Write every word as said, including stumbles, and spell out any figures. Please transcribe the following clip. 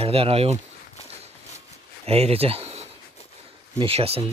Bərdə rayon Əyrica meşəsində.